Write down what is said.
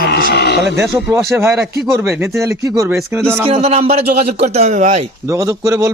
তাহলে দেশ ও প্রবাসী ভাইরা কি করবে, নিতে চাইলে কি করবে? স্ক্রিনে দেওয়া স্ক্রিনে নাম্বারে যোগাযোগ করতে হবে ভাই। যোগাযোগ করে।